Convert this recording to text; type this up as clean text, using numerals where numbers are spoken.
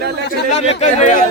చిల్లర లెక్క.